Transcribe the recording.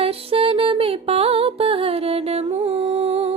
దర్శనమే పాపహరణము.